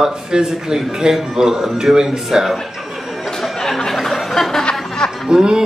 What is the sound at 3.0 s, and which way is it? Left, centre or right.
Chatter, centre.